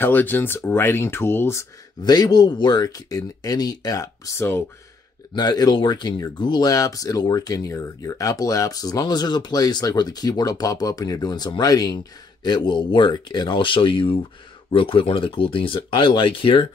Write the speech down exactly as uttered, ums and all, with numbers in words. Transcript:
Intelligence writing tools, they will work in any app. So not it'll work in your Google apps, it'll work in your, your Apple apps. As long as there's a place like where the keyboard will pop up and you're doing some writing, it will work. And I'll show you real quick one of the cool things that I like here.